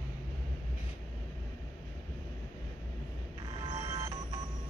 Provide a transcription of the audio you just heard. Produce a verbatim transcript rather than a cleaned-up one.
(no speech)